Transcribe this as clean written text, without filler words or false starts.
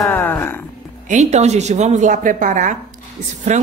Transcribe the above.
Então, gente, vamos lá preparar esse frango.